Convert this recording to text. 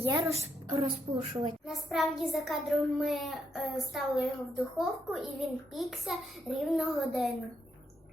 Є розпушувач. Насправді за кадром ми ставили його в духовку, і він пікся рівно годину.